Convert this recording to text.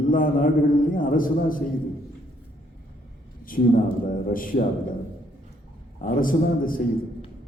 எல்லா நாடுகள்லையும் அரசு தான் செய்யுது. சீனாவில், ரஷ்யாவில் அரசு தான் அதை செய்யுது.